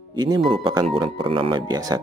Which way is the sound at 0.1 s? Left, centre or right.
Centre.